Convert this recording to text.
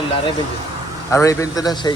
Arabian. Arabian തന്നെ.